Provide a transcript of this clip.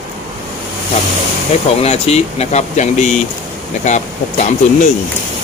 ครับใช้ของนาชินะครับอย่างดีนะครับ 6301